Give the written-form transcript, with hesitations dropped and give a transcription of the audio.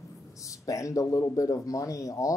spend a little bit of money on.